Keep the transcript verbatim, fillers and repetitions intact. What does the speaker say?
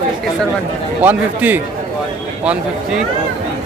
One fifty, one fifty.